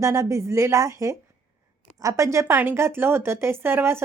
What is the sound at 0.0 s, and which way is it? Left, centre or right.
A woman's voice, right.